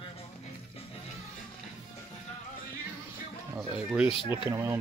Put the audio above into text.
All right, we're just looking around.